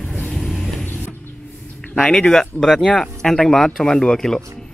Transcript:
Nah, ini juga beratnya enteng banget, cuma 2 kilo.